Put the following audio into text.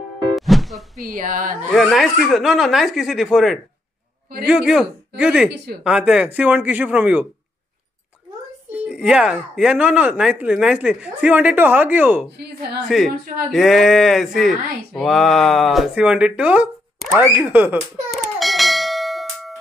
Puppy, yeah. Nice. Yeah, nice kiss. No, nice kiss the forehead. Give the. Ah, there. She want kiss you from you. Yeah, no, nicely, nicely. She wanted to hug you. See. She wants to hug you. Yeah, see. Nice, wow. She wanted to hug you.